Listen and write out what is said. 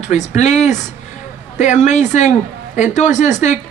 Please, the amazing, enthusiastic